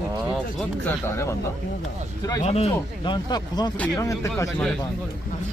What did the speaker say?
아, 고등학교 다닐 때 안 해봤나? 난 딱 고등학교 1학년 때까지만 해봤는데.